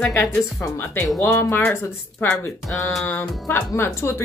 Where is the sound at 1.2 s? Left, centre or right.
Left.